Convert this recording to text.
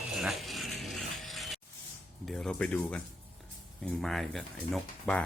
นะ เดี๋ยวเราไปดูกัน แม่งมาอีกแล้วไอ้นกบ้า